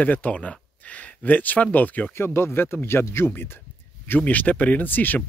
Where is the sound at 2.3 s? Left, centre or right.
Left.